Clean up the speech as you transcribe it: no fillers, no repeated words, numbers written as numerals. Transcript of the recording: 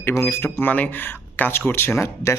এবং স্টপ মানে কাজ করছে না।